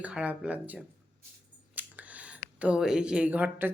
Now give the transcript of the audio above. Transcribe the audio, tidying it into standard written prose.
খারাপ লাগছে। তো এই যে এই ঘরটা।